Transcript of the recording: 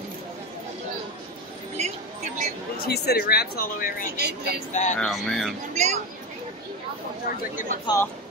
Blue, see blue. He said it wraps all the way around and comes back. Oh man. One blue. Georgia, give him a call.